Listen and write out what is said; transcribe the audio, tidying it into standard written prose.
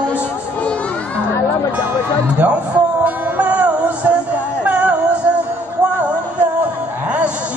Don't fall miles and miles and wonder as.